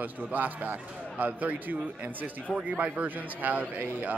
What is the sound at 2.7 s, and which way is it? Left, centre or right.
Speech, right.